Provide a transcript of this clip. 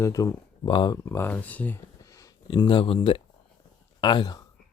좀 맛이 있나 본데. 아이고.